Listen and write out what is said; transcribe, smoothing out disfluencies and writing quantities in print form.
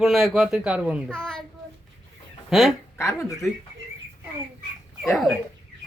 প্রণয় কত, তুই কার বন্ধু? হ্যাঁ। কার বন্ধু তুই?